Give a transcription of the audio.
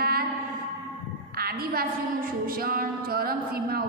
આદિવાસીઓનું શોષણ ચરમસીમા.